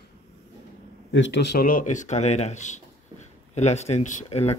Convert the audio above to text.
Esto es solo escaleras. El ascensor, en la.